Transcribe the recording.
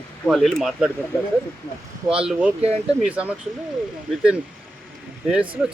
వాళ్ళు వెళ్ళి మాట్లాడుకుంటున్నారు సార్. వాళ్ళు ఓకే అంటే మీ సమక్షంలో విత్ ఇన్ డేస్లో.